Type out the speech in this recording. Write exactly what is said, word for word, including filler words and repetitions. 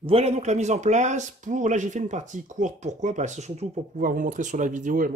Voilà donc la mise en place. Pour là, j'ai fait une partie courte. Pourquoi? Parce que surtout pour pouvoir vous montrer sur la vidéo et